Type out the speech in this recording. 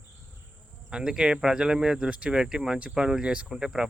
అందుకే ప్రజల మీద దృష్టి పెట్టి మంచి పనులు చేసుకుంటే.